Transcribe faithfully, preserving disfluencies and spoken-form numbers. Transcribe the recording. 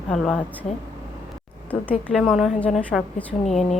ভালো আছে। তো দেখলে মনে হয় যেন সব কিছু নিয়ে নিই।